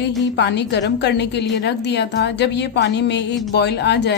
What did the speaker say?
ही पानी गर्म करने के लिए रख दिया था। जब ये पानी में एक बॉईल आ जाए।